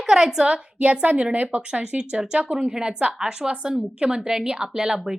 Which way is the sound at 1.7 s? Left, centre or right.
Right.